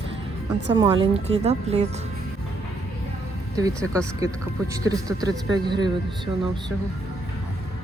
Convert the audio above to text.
А це маленький, да, плед? Дивіться, яка скидка по 435 гривень всього на всього.